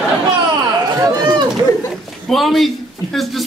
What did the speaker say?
Kwame has just.